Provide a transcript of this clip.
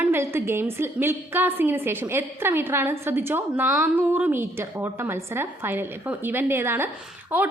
Commonwealth ഗെയിംസിൽ മിൽഖാ സിംഗിന് ശേഷം എത്ര മീറ്ററാണ്? ശ്രദ്ധിച്ചോ, 400 മീറ്റർ ഓട്ട മത്സര ഫൈനൽ. ഇപ്പം ഇവന്റ് ഏതാണ്?